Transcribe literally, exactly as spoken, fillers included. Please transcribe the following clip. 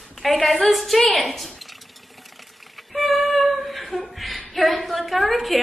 Alright guys, let's change. Here, look over here.